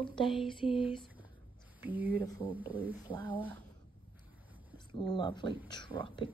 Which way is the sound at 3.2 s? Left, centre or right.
Centre.